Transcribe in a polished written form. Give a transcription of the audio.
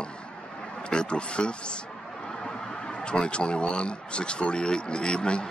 April 5th, 2021, 6:48 in the evening.